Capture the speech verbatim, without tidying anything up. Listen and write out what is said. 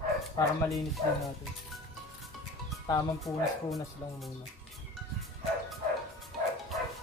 Para malinis din natin. Tamang punas-punas lang muna.